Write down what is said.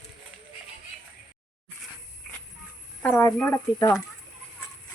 തറവാടിന്റെ അവിടെ എത്തിട്ടോ.